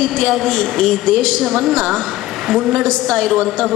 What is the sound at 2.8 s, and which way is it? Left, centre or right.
Speech, centre.